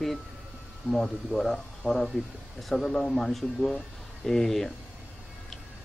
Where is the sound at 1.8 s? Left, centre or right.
Left.